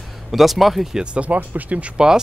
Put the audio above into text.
Und das mache ich jetzt. Das macht bestimmt Spaß.